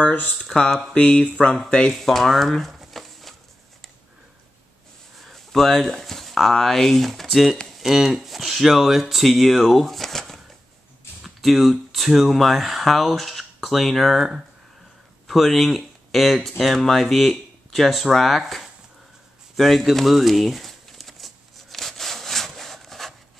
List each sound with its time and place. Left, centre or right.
0.0 s speech: left
0.5 s speech: centre
0.9 s speech: left
1.9 s a sound: centre
5.2 s speech: centre
15.2 s speech: centre
19.5 s a sound: centre